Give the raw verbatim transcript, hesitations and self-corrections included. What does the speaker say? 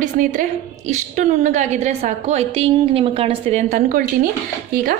ಸ್ನೇಹಿತರೆ, ಇಷ್ಟು ನುಣ್ಣಗಾಗಿದ್ರೆ ಸಾಕು. I think ನಿಮಗೆ ಕಾಣಿಸ್ತಿದೆ ಅಂತ ಅಂದ್ಕೊಳ್ತೀನಿ. ಈಗ.